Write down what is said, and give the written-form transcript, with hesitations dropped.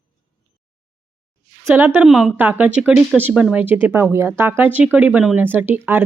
चला तर मग ताकाची कढी कशी बनवायची ते पाहूया. ताकाची कढी बनवण्यासाठी.